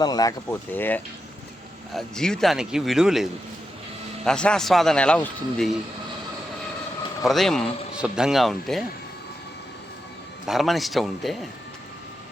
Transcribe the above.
లేకపోతే జీవితానికి విలువ లేదు. రసాస్వాదన ఎలా వస్తుంది? హృదయం శుద్ధంగా ఉంటే, ధర్మనిష్ట ఉంటే.